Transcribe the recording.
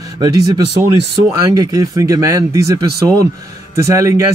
Weil diese Person ist so angegriffen in Gemeinden, diese Person des Heiligen Geistes.